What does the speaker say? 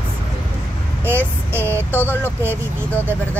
Es todo lo que he vivido de verdad.